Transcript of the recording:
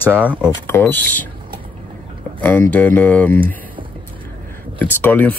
Of course, and then it's calling.